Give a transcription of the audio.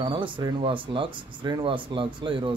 Channel Srinivas vlogs. Srinivas లాగ్స్లో ఈరోజు.